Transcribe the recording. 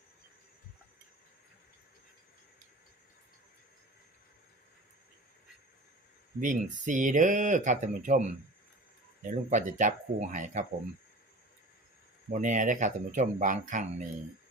วิ่ง 4 เด้อครับท่านผู้ชม เดี๋ยวลุงปันจะจับคู่ให้ครับผม บ่แน่เด้อครับท่านผู้ชม บางครั้งนี่